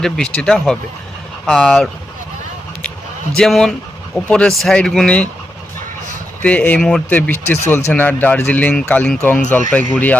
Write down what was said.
বৃষ্টিটা হবে। আর যেমন উপরের সাইডগুলিতে এই মুহূর্তে বৃষ্টি চলছে না, দার্জিলিং, কালিম্পং, জলপাইগুড়ি,